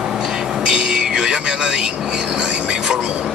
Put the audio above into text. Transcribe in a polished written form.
Y yo llamé a Ladín y Ladín me informó.